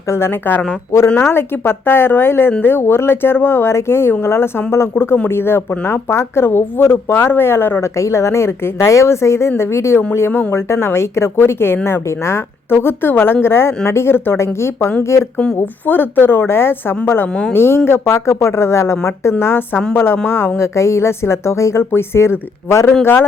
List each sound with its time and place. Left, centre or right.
0.1 s speech: left
7.9 s speech: left
15.5 s speech: left
20.7 s speech: left